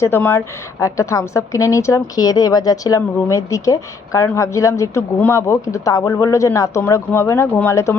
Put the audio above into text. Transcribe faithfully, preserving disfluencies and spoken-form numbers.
তোমার একটা Thums up কিনে নিয়েছিলাম, খেয়ে দিয়ে এবার যাচ্ছিলাম রুমের দিকে, কারণ ভাবছিলাম যে একটু ঘুমাবো, কিন্তু তাবল বললো যে না, তোমরা ঘুমাবে না, ঘুমালে তোমরা।